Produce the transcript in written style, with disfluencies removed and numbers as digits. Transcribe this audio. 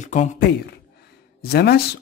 Compare the mass.